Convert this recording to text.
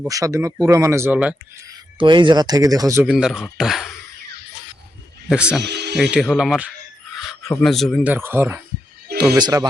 বর্ষার দিনত পুরো মানে জল হয়। তো এই জায়গা থেকে দেখো জুবিনদার ঘরটা দেখছেন, এইটি হল আমার স্বপ্নের জুবিনদার ঘর। তো বেচারা।